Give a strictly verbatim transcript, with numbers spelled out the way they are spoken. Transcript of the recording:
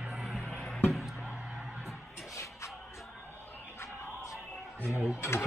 Yeah,